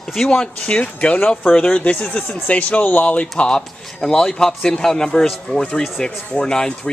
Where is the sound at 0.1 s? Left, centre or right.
Centre.